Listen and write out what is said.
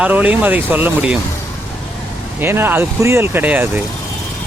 யாரோலையும் அதை சொல்ல முடியும். ஏன்னா அது புரிதல் கிடையாது.